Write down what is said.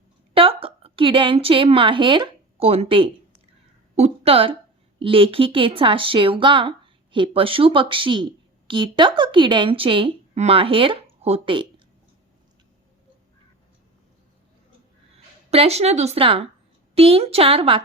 टक किड्यांचे माहेर कोणते? उत्तर, लेखिकेचा शेवगा हे पशुपक्षी कीटक किड्यांचे माहेर होते. प्रश्न दुसरा, 3-4.